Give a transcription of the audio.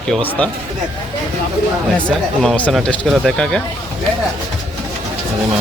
কি অবস্থা দেখছে মামা টেস্ট করে দেখা গে।